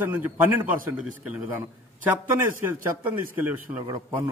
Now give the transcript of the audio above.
నుంచి 12% తీసుకెళ్లిన విధానం, చెత్తను తీసుకెళ్లే విషయంలో కూడా పన్ను.